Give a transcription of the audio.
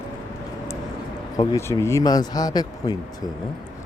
거기 지금 20,400포인트.